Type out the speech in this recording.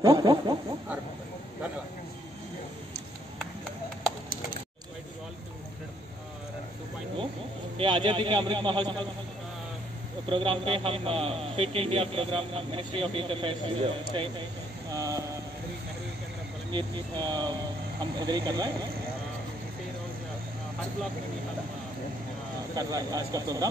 धन्यवाद। ये आज़ादी के अमृत महोत्सव प्रोग्राम पे हम Fit India programme Ministry of Youth Affairs से नेहरू केंद्र बलंगीर हम इधर ही कर रहे हैं। इसे रोज हर ब्लॉक में भी हम कर रहे हैं आज का प्रोग्राम।